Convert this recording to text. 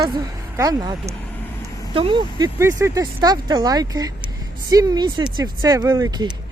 В Канаду. Тому підписуйтесь, ставте лайки. 7 місяців — це великий.